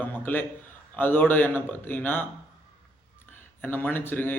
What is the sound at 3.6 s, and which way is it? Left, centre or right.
Speech, left.